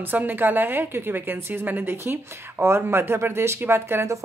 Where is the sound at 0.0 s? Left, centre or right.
Right.